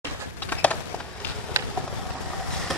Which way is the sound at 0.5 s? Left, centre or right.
Left.